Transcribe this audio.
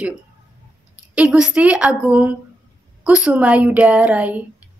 I Gusti Agung Kusuma Yuda Rai.